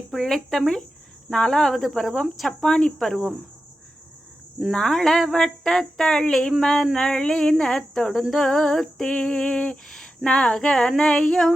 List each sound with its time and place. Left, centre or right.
0.2 s speech: centre
1.7 s cricket: centre
2.5 s speech: centre
4.7 s speech: centre
9.0 s a sound: left
10.2 s speech: left